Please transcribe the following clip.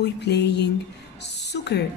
Playing soccer.